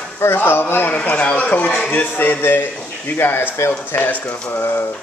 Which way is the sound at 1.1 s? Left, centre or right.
Left.